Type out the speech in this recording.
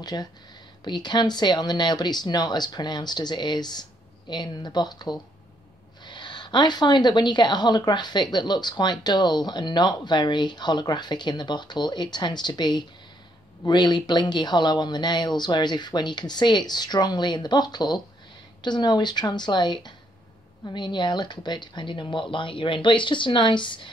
But you can see it on the nail, but it's not as pronounced as it is in the bottle. I find that when you get a holographic that looks quite dull and not very holographic in the bottle, it tends to be really blingy hollow on the nails, whereas when you can see it strongly in the bottle, it doesn't always translate. I mean, yeah, a little bit depending on what light you're in, but it's just a nice